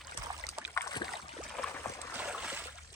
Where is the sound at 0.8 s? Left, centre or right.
Centre.